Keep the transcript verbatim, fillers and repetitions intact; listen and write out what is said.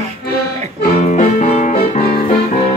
(no speech)